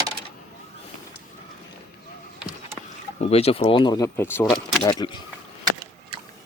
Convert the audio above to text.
ഉപയോഗിച്ച ഫ്രോ എന്ന് പറഞ്ഞ പെക്സോടെ ബാറ്റിൽ.